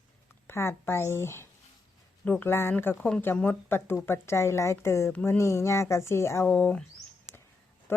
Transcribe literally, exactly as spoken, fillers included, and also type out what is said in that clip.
พลาดไป ลูกหลานก็คงจะหมดประตูปัจจัยหลายเติบมื้อนี้ย่าก็สิเอา